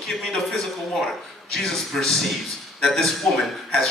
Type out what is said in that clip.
Give me the physical water. Jesus perceives that this woman has